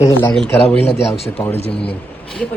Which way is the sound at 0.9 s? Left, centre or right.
Left.